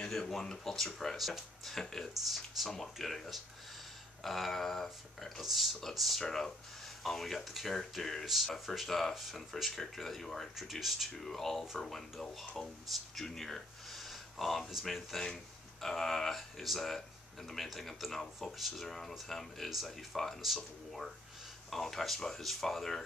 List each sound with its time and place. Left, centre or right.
0.1 s speech: centre